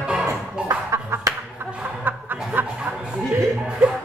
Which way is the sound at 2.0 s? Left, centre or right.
Right.